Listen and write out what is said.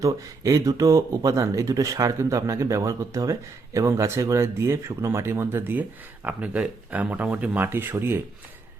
তো এই দুটো উপাদান, এই দুটো সার কিন্তু আপনাকে ব্যবহার করতে হবে এবং গাছের গোড়ায় দিয়ে শুকনো মাটির মধ্যে দিয়ে আপনাকে মোটামুটি মাটি সরিয়ে।